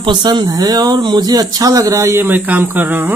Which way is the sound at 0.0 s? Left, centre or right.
Right.